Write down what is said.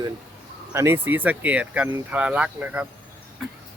อันนี้ศรีสะเกษกันทราลักษณ์นะครับ